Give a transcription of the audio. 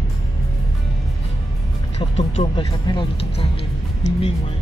ขับตรงๆไปครับให้เราอยู่ตรงกลางเลนนิ่งๆไว้